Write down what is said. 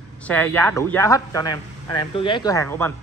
Xe giá đủ giá hết cho anh em. Anh em cứ ghé cửa hàng của mình.